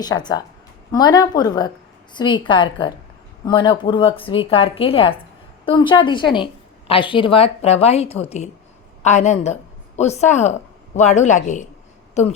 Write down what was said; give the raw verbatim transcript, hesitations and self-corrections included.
संदेशाचा मनपूर्वक स्वीकार कर. मनपूर्वक स्वीकार केल्यास तुमच्या दिशेने आशीर्वाद प्रवाहित होतील. आनंद, उत्साह वाढू लागेल. तुमच्या.